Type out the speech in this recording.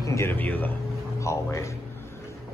You can get a view of the hallway.